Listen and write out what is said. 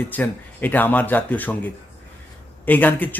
দিচ্ছেন এটা আমার জাতীয় সঙ্গীত। এই গান কি?